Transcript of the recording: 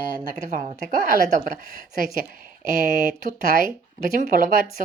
Nagrywałam tego, ale dobra. Słuchajcie, tutaj będziemy polować.